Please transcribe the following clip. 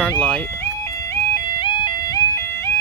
Light.